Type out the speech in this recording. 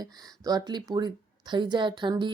તો આટલી પૂરી થઈ જાય ઠંડી.